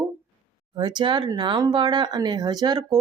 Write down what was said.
હજાર નામવાળા અને હજાર.